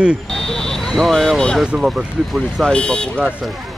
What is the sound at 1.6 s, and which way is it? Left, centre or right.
Speech, centre.